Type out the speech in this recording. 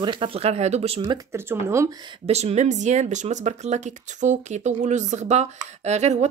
وريقات الغار هادو باش ما كثرتو منهم باش ما مزيان، باش ما تبارك الله كيكتفوا كيطولوا الزغبه. غير هو.